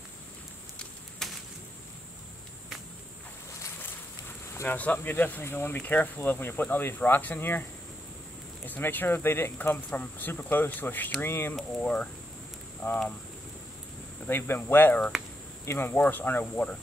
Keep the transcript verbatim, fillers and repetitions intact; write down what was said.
Now, something you're definitely gonna wanna be careful of when you're putting all these rocks in here is to make sure that they didn't come from super close to a stream or um, that they've been wet or even worse, underwater.